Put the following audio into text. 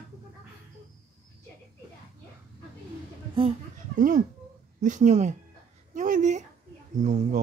Hah, senyum. Ini senyum ya. Senyum ini. Bingung.